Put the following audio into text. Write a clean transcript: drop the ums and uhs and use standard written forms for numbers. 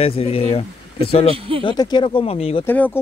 Ese dije yo. Que solo, yo te quiero como amigo, te veo como.